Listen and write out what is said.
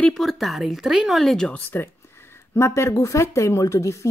Riportare il treno alle giostre. Ma per Gufetta è molto difficile.